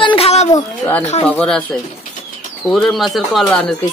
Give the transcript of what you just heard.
খাওয়াবো। খবর আছে পুকুরের মাছের কলা।